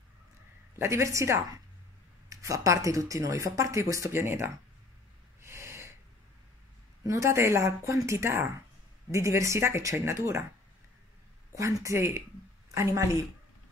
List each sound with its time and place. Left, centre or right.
0.7 s speech: centre
5.4 s snort: centre
7.1 s speech: centre
11.5 s speech: centre